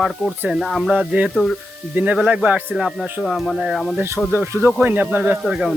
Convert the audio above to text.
পার করছেন। আমরা যেহেতু দিনের বেলা একবার আসছিলাম, আপনার মানে আমাদের সুযোগ হয়নি আপনার ব্যস্ততার কারণে।